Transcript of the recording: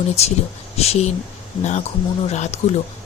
ছিল সেই না ঘুমোনো রাতগুলো।